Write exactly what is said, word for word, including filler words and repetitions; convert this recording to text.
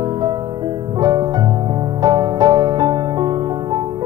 (no speech)